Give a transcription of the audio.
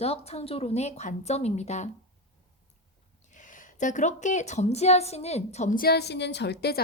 창조론의 관점입니다. 자, 그렇게 점지하시는 절대자.